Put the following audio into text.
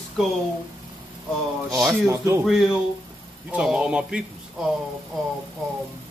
Go, Oh, that's my Shields the dude. Real. You talking about all my peoples.